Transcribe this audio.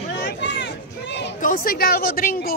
Kousek dál od ringu.